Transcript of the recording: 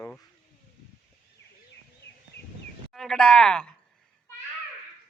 આંગડા.